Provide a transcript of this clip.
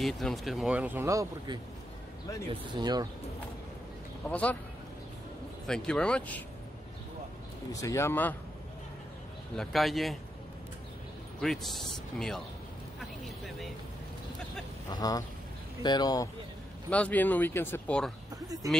Y tenemos que movernos a un lado porque este señor va a pasar. Thank you very much. Y se llama la calle Gristmill. Ay, ni se ve. Ajá. Pero más bien ubíquense por